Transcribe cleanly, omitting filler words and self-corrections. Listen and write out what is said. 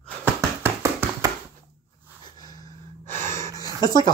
That's like a